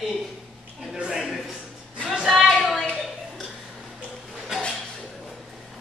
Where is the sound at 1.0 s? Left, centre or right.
Right.